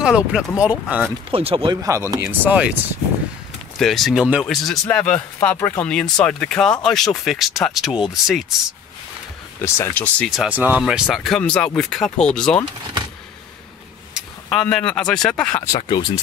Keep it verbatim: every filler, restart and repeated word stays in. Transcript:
I'll open up the model and point out what we have on the inside. First thing you'll notice is it's leather fabric on the inside of the car, ISOFIX attached to all the seats. The central seat has an armrest that comes out with cup holders on. And then, as I said, the hatch that goes into